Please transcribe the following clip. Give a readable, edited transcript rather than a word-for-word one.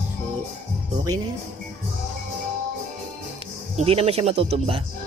So, okay na yan. Hindi naman siya matutumba.